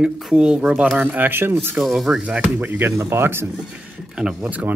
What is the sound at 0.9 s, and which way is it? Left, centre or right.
Speech, right.